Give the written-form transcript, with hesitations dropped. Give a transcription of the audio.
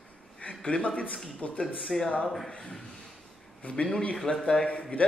Klimatický potenciál v minulých letech, kde?